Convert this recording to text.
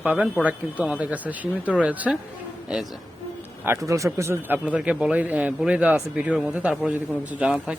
পাবেন। প্রোডাক্ট কিন্তু আমাদের কাছে সীমিত রয়েছে। এই যে, আর টোটাল সবকিছু আপনাদেরকে বলেই দেওয়া আছে ভিডিওর মধ্যে। তারপরে যদি কোনো কিছু জানা থাকে।